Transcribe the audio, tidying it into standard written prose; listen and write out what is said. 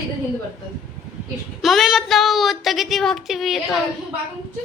ಇದು ಹಿಂದೆ ಬರ್ತದೆ ಇಷ್ಟು. ಮಮ್ಮಿ, ಮತ್ತೆ ನಾವು ತೆಗಿತೀವಿ, ಹಾಕ್ತೀವಿ ಅಥವಾ? ಏನಾಗಲ್ಲ, ಹಿಂಗ್ ಬಾಗಿಲು ಮುಚ್ಚು.